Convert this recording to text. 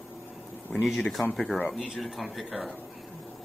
We need you to come pick her up. Need you to come pick her up.